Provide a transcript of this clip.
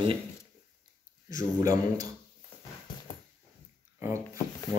Je vous la montre. Hop.